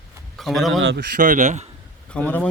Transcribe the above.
Kameraman Kenan abi şöyle. Kameraman.